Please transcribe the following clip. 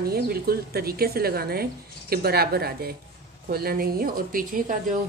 है, बिल्कुल तरीके से लगाना है कि बराबर आ जाए, खोलना नहीं है। और पीछे का जो